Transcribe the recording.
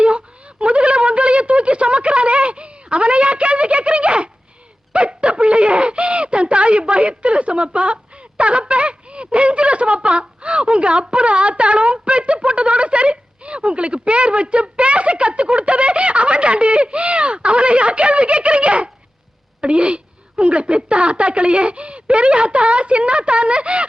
முதுகுல உங்களையும் தூக்கி சுமக்கிறானே, அவனையா கேள்வி கேக்குறீங்க? பெத்த பிள்ளைய தன் தாய் பயத்துல சுமப்பா, தகப்ப நெஞ்சில சுமப்பான். உங்க அப்புறம் ஆத்தாளும் பெத்து போட்டதோட சரி, உங்களுக்கு பேர் வச்சு பேச கத்து கொடுத்ததே அவன் தாண்டி. அவனையா கேள்வி கேக்குறீங்க? அடியே, உங்களை பெத்த ஆத்தாக்களையே பெரிய ஆத்தா சின்னாத்தான்னு.